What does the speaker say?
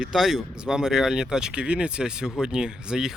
Вітаю! З вами Реальні тачки Вінниця. Сьогодні заїхав.